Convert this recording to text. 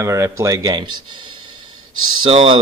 I play games. So I